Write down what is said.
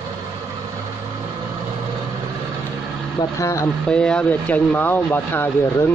បើថាអំពែវាចេញមកបើថាវារឹង។